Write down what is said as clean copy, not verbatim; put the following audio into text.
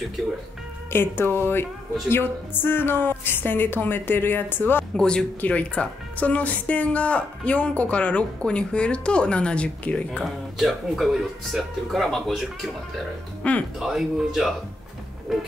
10キロぐらい。 4つの支点で止めてるやつは50キロ以下。その支点が4個から6個に増えると70キロ以下。じゃあ今回は4つやってるから、まあ50キロまで耐えられると。うん。だいぶじゃあ大き